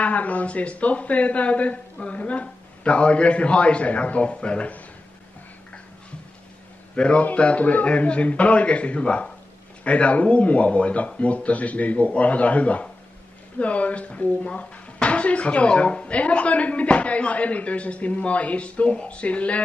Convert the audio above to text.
Tämähän on siis toffee-täyte. Ole hyvä. Tää oikeesti haisee ihan toffeelle. Verottaja tuli ensin. On oikeesti hyvä. Ei tää luumua voita, mutta siis niinku onhan tää hyvä. Se on oikeesti kuumaa. No siis joo, eihän toi nyt mitenkään ihan erityisesti maistu silleen.